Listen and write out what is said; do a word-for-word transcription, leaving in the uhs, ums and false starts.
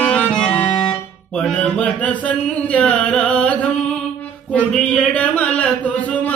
పడమట సంధ్యారాగం కుడి ఎడమల కుసుమ.